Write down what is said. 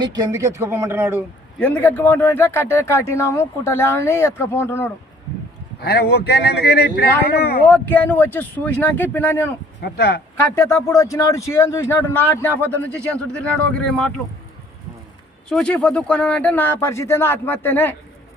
నీకు ఎందుకు ఎత్తుకోపోమంటున్నాడు? ఎందుకు ఎత్తుకుపోంటున్నాడంటే కట్టినాము కుట్టలే అని ఎత్తుకపోంటున్నాడు. ఆయన ఓకే అని ఎందుకైనా ఇప్పుడు ఆయన ఓకే అని వచ్చి చూసినాక ఇప్పినా నేను. అట్ట కట్టేటప్పుడు వచ్చినాడు, చేను చూసినాడు, నాటిన పొద్దు నుంచి చేను చుట్టూ తిరిగినాడు. ఒక 20 మాటలు చూసి పొద్దు కొన్నానంటే నా పరిస్థితి ఏందో ఆత్మహత్యనే.